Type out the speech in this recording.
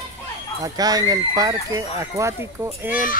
Acá en el parque acuático El